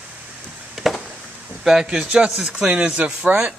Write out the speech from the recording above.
Back is just as clean as the front.